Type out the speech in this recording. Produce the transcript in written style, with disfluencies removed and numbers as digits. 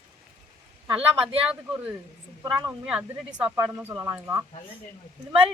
நல்லா மத்தியானத்துக்கு ஒரு சூப்பரான உண்மையாக அதிரடி சாப்பாடுன்னு சொல்லலாம். இதுதான். இது மாதிரி.